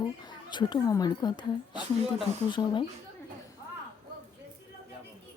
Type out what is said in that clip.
ছোটো মামার কথা শুনতে থাকো সবাই।